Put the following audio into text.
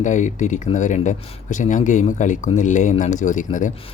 ആയിട്ടിരിക്കുന്നവരുണ്ട്, പക്ഷേ ഞാൻ ഗെയിം കളിക്കുന്നില്ലേ എന്നാണ് ചോദിക്കുന്നത്.